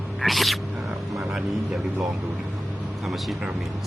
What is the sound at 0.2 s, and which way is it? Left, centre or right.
Speech, centre.